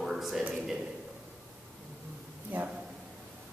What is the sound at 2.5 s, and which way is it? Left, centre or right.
Speech, right.